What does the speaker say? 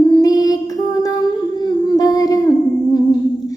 നീക്കു നൊമ്പരം.